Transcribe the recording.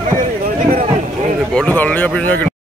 Boat തള്ളിയാ പിഴിഞ്ഞാൽ.